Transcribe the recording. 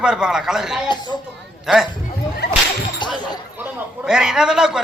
இருப்பாங்களா கலரு? வேற என்னதான்?